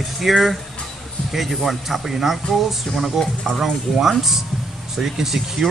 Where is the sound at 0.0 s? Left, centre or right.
Centre.